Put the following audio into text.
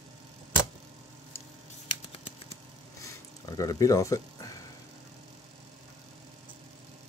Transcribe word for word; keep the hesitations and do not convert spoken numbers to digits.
I got a bit off it.